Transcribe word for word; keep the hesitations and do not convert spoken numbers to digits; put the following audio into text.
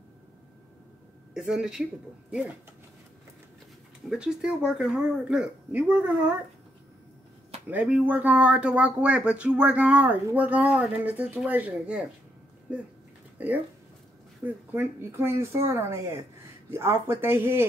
It's unachievable. Yeah. But you still working hard. Look, you working hard. Maybe you working hard to walk away, but you working hard. You working hard in the situation. Yeah. Yeah. Yeah. You clean the sword on their ass. You off with their head.